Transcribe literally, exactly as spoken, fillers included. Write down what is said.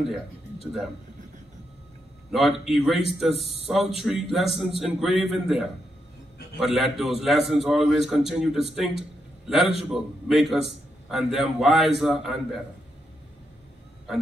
There to them. Not erase the sultry lessons engraved in there, but let those lessons always continue distinct, legible, make us and them wiser and better.